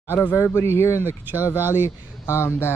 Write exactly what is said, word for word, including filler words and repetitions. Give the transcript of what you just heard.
Out of everybody here in the Coachella Valley um, that.